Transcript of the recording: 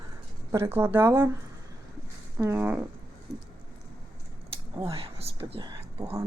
Перекладала. Ой, господи, як погано.